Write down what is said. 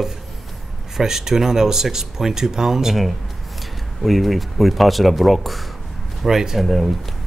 Fresh tuna, that was 6.2 pounds. We purchased a block. Right. And then we